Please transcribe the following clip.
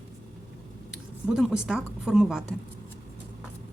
Будемо ось так формувати.